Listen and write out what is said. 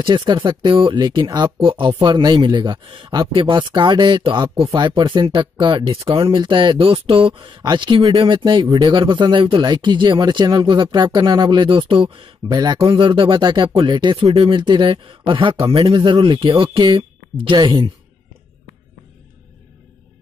Purchase कर सकते हो, लेकिन आपको ऑफर नहीं मिलेगा। आपके पास कार्ड है तो आपको 5% तक का डिस्काउंट मिलता है। दोस्तों आज की वीडियो में इतना ही। वीडियो अगर पसंद आई तो लाइक कीजिए, हमारे चैनल को सब्सक्राइब करना ना भूले। दोस्तों बेल आइकन जरूर दबा ताकि आपको लेटेस्ट वीडियो मिलती रहे। और हाँ, कमेंट में जरूर लिखिए। ओके, जय हिंद।